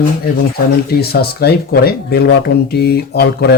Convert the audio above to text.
এবং চ্যানেলটি সাবস্ক্রাইব করে বেল বাটনটি অল করে।